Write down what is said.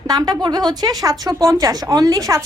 দামটা পড়বে হচ্ছে 750, অনলি।